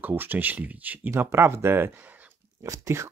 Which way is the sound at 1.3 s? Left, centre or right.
Right.